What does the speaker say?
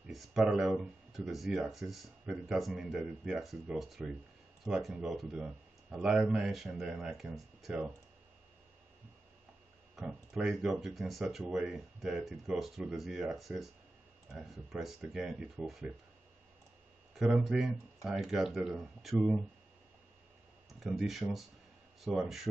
It's parallel to the z-axis, but it doesn't mean that the axis goes through it. So I can go to the AlignMesh, and then I can tell place the object in such a way that it goes through the z-axis. If I press it again, it will flip. Currently, I got the two conditions, so I'm sure.